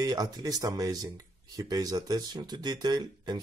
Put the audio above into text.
At least amazing. He pays attention to detail and